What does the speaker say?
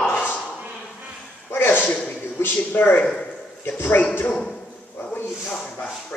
What else should we do? We should learn to pray through. Well, what are you talking about?